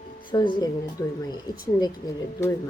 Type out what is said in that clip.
Sözlerini duymayı, içindekileri duymayı.